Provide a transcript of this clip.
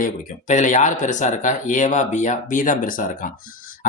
குறிக்கும். இப்போ இதில் யார் பெருசாக இருக்கா? ஏவா பியா? பி தான் பெருசாக இருக்கான்.